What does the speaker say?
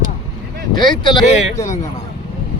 Jai Telangana.